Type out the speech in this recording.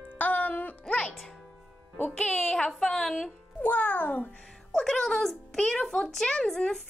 Right. Okay, have fun. Whoa, look at all those beautiful gems in the